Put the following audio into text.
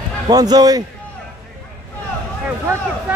Come on, Zoe. Work it.